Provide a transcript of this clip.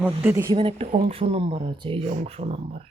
মধ্যে দেখিবেন একটা অংশ নম্বর আছে, এই যে অংশ নাম্বার।